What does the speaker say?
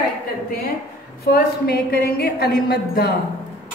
Right करते हैं। First में करेंगे अलिमद्दा।